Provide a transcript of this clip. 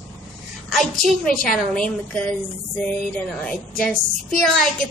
I changed my channel name because, I don't know, I just feel like.